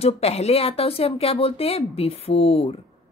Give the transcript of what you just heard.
जो पहले आता है उसे हम क्या बोलते हैं? बिफोर।